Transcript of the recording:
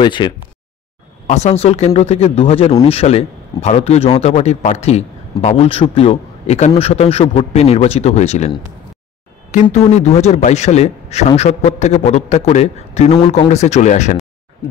রয়েছে। আসানসোল কেন্দ্র থেকে 2019 সালে ভারতীয় জনতা পার্টির প্রার্থী বাবুল সুপ্রিয় 51% ভোট পেয়ে নির্বাচিত হয়েছিলেন। কিন্তু উনি 2022 সালে সাংসদ পদ থেকে পদত্যাগ করে তৃণমূল কংগ্রেসে চলে আসেন।